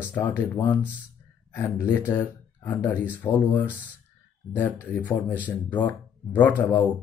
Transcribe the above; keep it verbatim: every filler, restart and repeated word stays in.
Started once, and later under his followers that reformation brought brought about.